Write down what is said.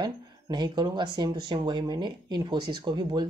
नहीं करूँगा। Same to same वही मैंने इन्फोसिस को भी बोल।